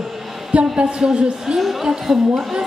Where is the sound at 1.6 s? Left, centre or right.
Centre.